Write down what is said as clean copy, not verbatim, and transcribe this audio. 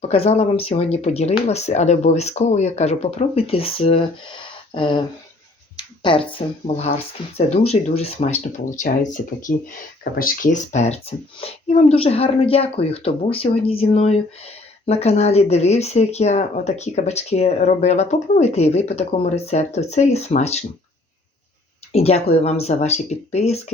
Показала вам сьогодні, поділилася, але обов'язково, я кажу, попробуйте з перцем болгарським. Це дуже-дуже смачно виходить, такі кабачки з перцем. І вам дуже гарно дякую, хто був сьогодні зі мною на каналі, дивився, як я отакі кабачки робила. Попробуйте і ви по такому рецепту, це є смачно. І дякую вам за ваші підписки.